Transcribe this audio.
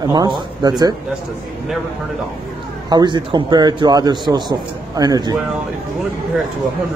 A month? That's it? That's to never turn it off. How is it compared to other source of energy? Well, if you want to compare it to 100.